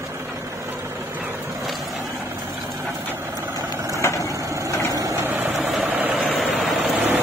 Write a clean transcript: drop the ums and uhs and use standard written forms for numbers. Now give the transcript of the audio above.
(no speech)